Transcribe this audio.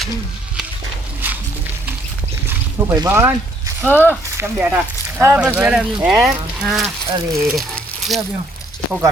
શું ભાઈબંધ? હા. કેમ બેઠા? હા, બસ બેઠા એમનું. હે? હા. અરે. બે બે. શું?